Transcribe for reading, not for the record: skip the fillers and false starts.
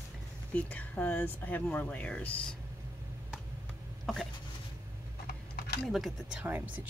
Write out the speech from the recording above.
because I have more layers. Okay, let me look at the time situation.